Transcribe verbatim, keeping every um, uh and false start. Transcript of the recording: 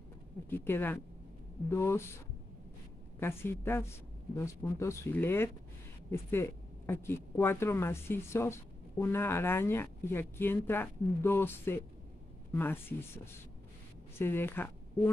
Aquí quedan dos casitas, dos puntos filet, este aquí cuatro macizos, una araña y aquí entra doce macizos. Se deja